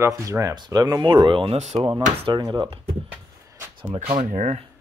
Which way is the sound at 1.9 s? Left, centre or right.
Right.